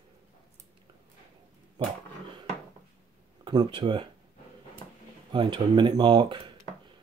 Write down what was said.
Well, coming up to a minute mark.